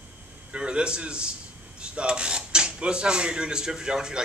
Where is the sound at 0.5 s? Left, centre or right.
Centre.